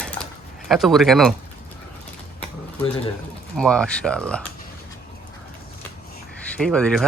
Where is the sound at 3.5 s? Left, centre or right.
Centre.